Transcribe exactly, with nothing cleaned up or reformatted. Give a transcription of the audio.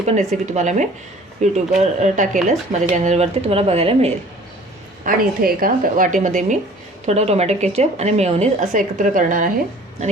पण रेसिपी तुम्हाला मी यूट्यूबवर टाकेलच, माझ्या चॅनलवरती तुम्हाला बघायला मिळेल. आणि इथे एका वाटीमध्ये मी थोडं टोमॅटो केचप आणि मेयोनीज असं एकत्र करणार आहे. आणि.